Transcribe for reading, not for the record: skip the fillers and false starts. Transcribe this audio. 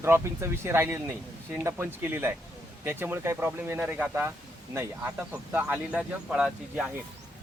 ड्रॉपिंगचा विषय राहिलेला नाही, शेंडा पंच केलेला आहे, त्याच्यामुळे काही प्रॉब्लेम येणार आहे का आता? नाही. आता फक्त आलेल्या ज्या फळाची जी आहेत.